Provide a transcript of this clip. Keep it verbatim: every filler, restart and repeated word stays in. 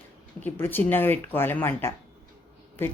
ఇప్పుడు చిన్నగా పెట్టుకోవాలి మంట.